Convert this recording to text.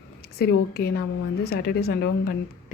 சரி ஓகே, நாம் வந்து சாட்டர்டே சண்டேவும்.